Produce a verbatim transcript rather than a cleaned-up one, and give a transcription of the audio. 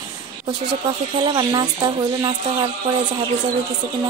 বসে বসে কফি খেলাম আর নাস্তা হইলো। নাস্তা হওয়ার পরে যে হাবি জাবি কিছু কিনা।